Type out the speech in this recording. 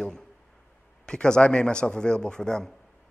Because I made myself available for them.